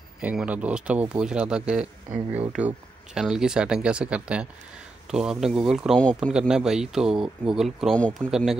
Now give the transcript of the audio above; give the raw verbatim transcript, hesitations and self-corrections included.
एक मेरा दोस्त था, वो पूछ रहा था कि यूट्यूब चैनल की सेटिंग कैसे करते हैं। तो आपने Google Chrome open करना है भाई। तो Google Chrome open करने के।